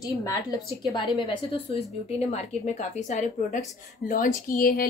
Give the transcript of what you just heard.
Matte lipstick के बारे में। वैसे तो स्विस ब्यूटी ने मार्केट में काफ़ी सारे प्रोडक्ट्स लॉन्च किए हैं।